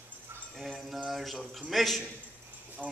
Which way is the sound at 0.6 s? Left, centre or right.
Centre.